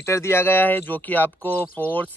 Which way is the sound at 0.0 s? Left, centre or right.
Left.